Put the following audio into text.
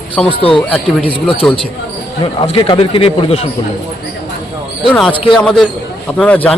সমস্ত অ্যাক্টিভিটিসগুলো চলছে। আজকে কাদেরকে নিয়ে পরিদর্শন করলেন? দেখুন, আজকে আমাদের আপনারা জানেন।